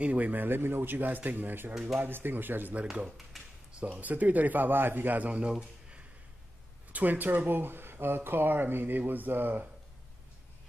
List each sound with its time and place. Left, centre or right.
0.0 s speech: right
1.7 s speech: centre
2.0 s speech: right
2.7 s speech: right
3.1 s speech: centre
3.8 s speech: right
5.3 s speech: right
6.9 s speech: right